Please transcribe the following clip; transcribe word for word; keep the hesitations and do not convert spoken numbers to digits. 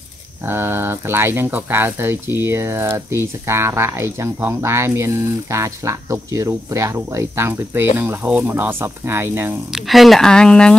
អឺកន្លែងហ្នឹងក៏កើតទៅជាទីសក្ការៈអីចឹងផងដែរមានការឆ្លាក់ទុកជារូបព្រះរូបអីតាំងពីពេលហ្នឹងរហូតមកដល់សព្វថ្ងៃហ្នឹង ហើយល្អាងហ្នឹង។